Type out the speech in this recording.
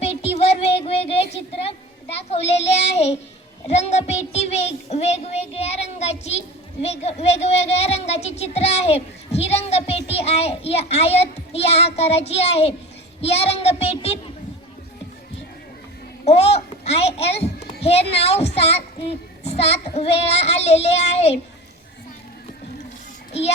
पेटीवर वेगवेगळे चित्र दाखवलेले आहे. रंगपेटी वेगवेगळ्या रंगाची, वेगवेगळ्या रंगाचे चित्र आहे. ही रंगपेटी आयत या आकाराची आहे. या रंगपेटीत OIL हे नाव सात सात वेळा आलेले आहे. या.